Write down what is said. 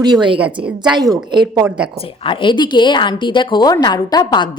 চুরি হয়ে গেছে। যাই হোক, এরপর দেখো, আর এদিকে আন্টি দেখো নাড়ুটা পাক।